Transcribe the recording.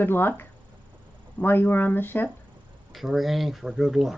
Good luck while you were on the ship? Carry anything for good luck.